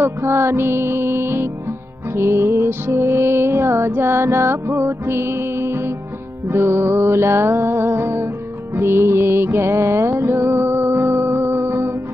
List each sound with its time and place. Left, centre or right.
0.0 s music: right